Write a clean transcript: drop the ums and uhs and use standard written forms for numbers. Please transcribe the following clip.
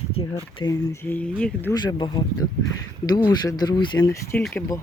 Ті гортензії, їх дуже багато. Дуже, друзі, настільки багато.